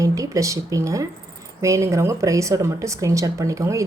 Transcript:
90 plus shipping. வேணுங்கிறவங்க ப்ரைஸோட மட்டும் screenshot பண்ணிக்கோங்க.